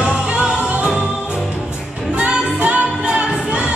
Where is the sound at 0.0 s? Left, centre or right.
Right.